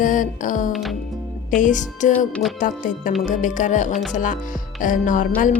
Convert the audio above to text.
Taste ಗೊತ್ತಾಗ್ತೈತೆ ನಮಗೆ. ಬೇಕಾದ್ರೆ ಒಂದು ಸಲ ನಾರ್ಮಲ್.